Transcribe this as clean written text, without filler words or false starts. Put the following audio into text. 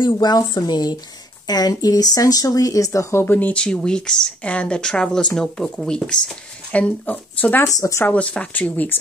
Well for me, and it essentially is the Hobonichi Weeks and the Traveler's Notebook Weeks. And so that's a Traveler's Factory Weeks.